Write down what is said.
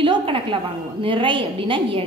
Kilo கணக்கில் வாங்குவோம். நிறை அப்படின்னா.